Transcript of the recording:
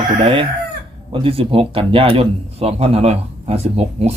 ตัวใด วันที่ 16 กันยายน 2556